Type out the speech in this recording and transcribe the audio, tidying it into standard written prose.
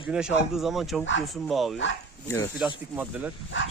Güneş aldığı zaman çabuk yosun bağlıyor. Bu tür plastik maddeler.